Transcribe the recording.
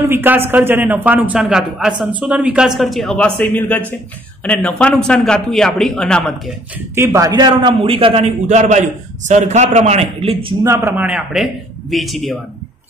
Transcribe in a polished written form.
વિકાસ ખર્ચ અને નફા નુકસાન ખાતું. આ સંશોધન વિકાસ ખર્ચ એ અવાસ્તવિક મિલકત છે અને નફા નુકસાન ખાતું એ આપણી અનામત કહેવાય. તે ભાગીદારોના મૂડી ખાતાની ઉધાર બાજુ સરખા પ્રમાણે, એટલે જૂના પ્રમાણે આપણે વેચી દેવાનું.